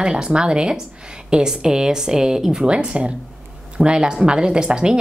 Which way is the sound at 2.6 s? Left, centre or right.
Right.